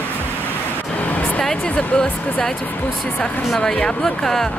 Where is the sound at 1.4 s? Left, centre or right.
Centre.